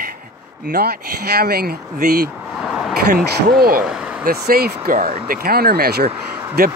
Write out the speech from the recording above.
Not having the control, the safeguard, the countermeasure.